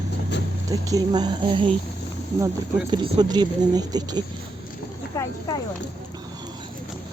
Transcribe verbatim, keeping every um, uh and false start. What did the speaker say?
Такий мегий, подрібнений такий. Тікай, тікай, Оля.